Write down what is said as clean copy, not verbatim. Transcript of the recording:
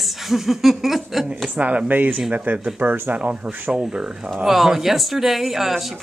It's not amazing that the bird's not on her shoulder. Well, yesterday she